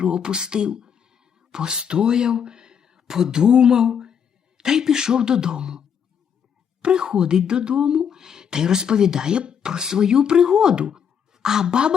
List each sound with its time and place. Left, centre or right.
0.0 s speech: right
6.8 s speech: right
7.9 s speech: centre